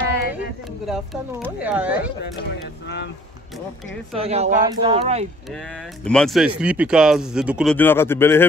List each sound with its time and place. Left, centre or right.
0.3 s speech: centre
3.5 s speech: centre
4.2 s speech: right
5.5 s speech: centre